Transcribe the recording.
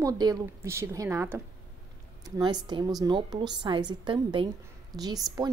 Modelo vestido Renata, nós temos no plus size também disponível.